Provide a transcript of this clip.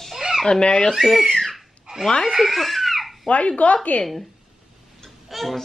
On Mario Switch. Why are you gawking?